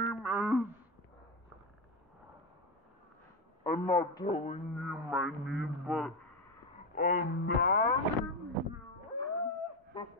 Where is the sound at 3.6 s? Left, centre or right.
Centre.